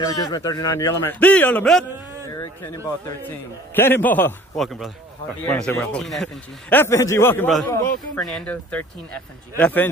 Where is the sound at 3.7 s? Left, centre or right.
Centre.